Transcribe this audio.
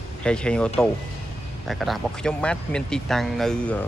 ហេងហេងអូតូតែក្រដាសរបស់ខ្ញុំបាទមានទីតាំងនៅ។